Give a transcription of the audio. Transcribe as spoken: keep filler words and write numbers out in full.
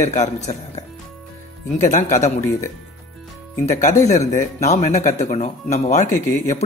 இருக்க ஆரம்பிச்சிடுறாங்க. இங்கே தான் கதை முடியுது. இந்த கதையிலிருந்து நாம் என்ன கற்றுக்கணும், நம்ம வாழ்க்கைக்கு எப்படி